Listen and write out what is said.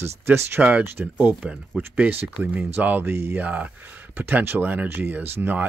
Is discharged and open, which basically means all the potential energy is not